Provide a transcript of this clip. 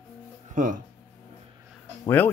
Huh. Well, we